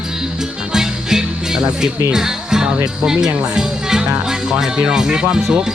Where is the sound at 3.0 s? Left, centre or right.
Centre.